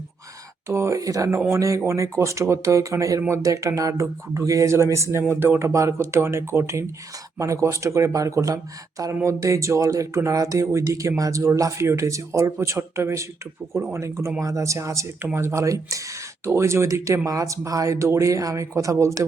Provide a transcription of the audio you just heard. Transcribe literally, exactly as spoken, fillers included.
তো এটা না অনেক অনেক কষ্ট করতে হয়, কারণ এর মধ্যে একটা নাট ঢুকে গিয়েছিলো মেশিনের মধ্যে, ওটা বার করতে অনেক কঠিন, মানে কষ্ট করে বার করলাম। তার মধ্যে জল একটু নাড়াতে ওইদিকে মাছগুলো লাফিয়ে উঠেছে। অল্প ছোট্ট বেশ একটু পুকুর, অনেকগুলো মাছ আছে, আছে একটু মাছ ভালোই। তো ওই যে ওই দিকটায় মাছ, ভাই দৌড়ে আমি কথা বলতে।